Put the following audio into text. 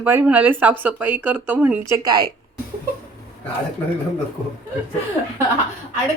बाई म्हणाले साफसफाई करतो म्हणजे काय? अडकलं नको.